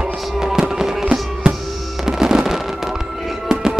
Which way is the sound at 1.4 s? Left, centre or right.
Centre.